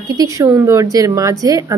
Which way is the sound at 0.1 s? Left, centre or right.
Centre.